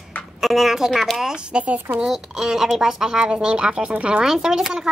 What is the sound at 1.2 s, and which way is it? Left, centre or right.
Speech, centre.